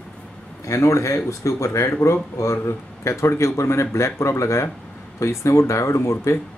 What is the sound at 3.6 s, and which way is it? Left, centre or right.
Speech, left.